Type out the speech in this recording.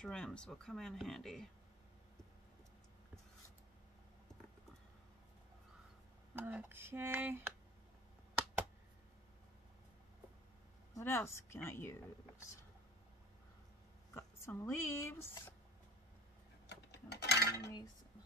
Mushrooms will come in handy. Okay. What else can I use? Got some leaves. Gonna find me some.